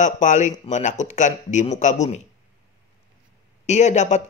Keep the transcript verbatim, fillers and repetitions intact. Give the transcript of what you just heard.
Paling menakutkan di muka bumi. Ia dapat